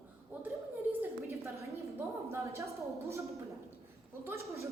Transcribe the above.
Утримання різних видів тарганів вдома в даний час стало дуже популярним. В куточку.